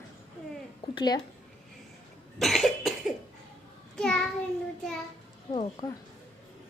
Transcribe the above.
कुठल्या? त्या हिंदूच्या. हो का?